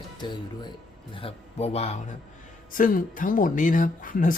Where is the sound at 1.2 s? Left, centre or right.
Centre.